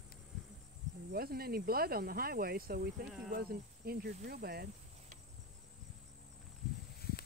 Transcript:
There wasn't any blood on the highway, so we think he wasn't injured real bad.